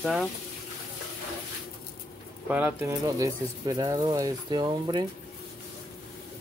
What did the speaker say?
Para tenerlo desesperado a este hombre.